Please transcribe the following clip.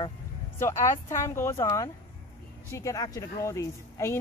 So as time goes on, she can actually grow these. And you